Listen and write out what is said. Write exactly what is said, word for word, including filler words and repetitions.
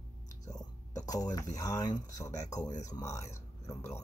So the code is behind, so that code is mine. It don't belong.